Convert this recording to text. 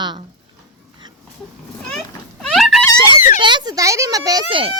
பேசு பேசு, தைரியமா பேசு.